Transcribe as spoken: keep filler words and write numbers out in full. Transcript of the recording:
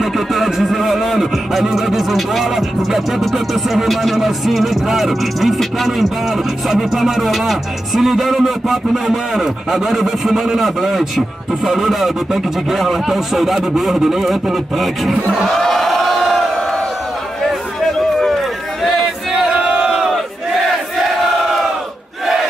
Que eu tô desenrolando, a língua desenrola, porque até porque eu tô sem rimar mesmo assim, não paro. Vim ficar no embalo, salve pra marolar. Se liga no meu papo, meu mano, agora eu vou fumando na blunt. Tu falou da, do tanque de guerra, mas tu é um soldado gordo, nem entra no tanque.